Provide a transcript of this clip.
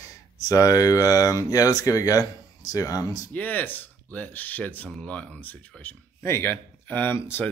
So yeah, let's give it a go. See what happens. Yes, let's shed some light on the situation. There you go. So